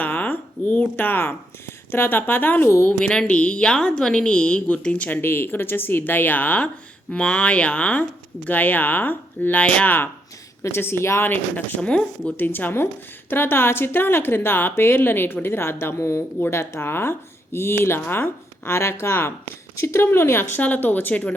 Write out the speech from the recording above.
ఊట. తర్వాత పదాలు వినండి, యా ధ్వనిని గుర్తించండి. ఇక్కడ వచ్చేసి దయ, మాయ, గయ, లయ. ఇక్కడ వచ్చేసి యా అనేటువంటి అక్షరము గుర్తించాము. తర్వాత చిత్రాల క్రింద పేర్లు అనేటువంటిది రాద్దాము. ఉడత, ఈల, అరక. చిత్రంలోని అక్షరాలతో వచ్చేటువంటి